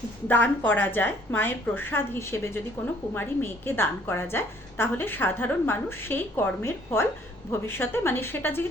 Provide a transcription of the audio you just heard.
দান করা যায়, মায়ের প্রসাদ হিসেবে যদি কোনো কুমারী মেয়েকে দান করা যায়, তাহলে সাধারণ মানুষ সেই কর্মের ফল ভবিষ্যতে, মানে সেটা যেহেতু